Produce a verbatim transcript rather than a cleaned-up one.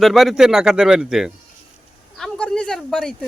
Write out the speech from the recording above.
বাড়িতে না কাদের বাড়িতে? আমগর নিজের বাড়িতে।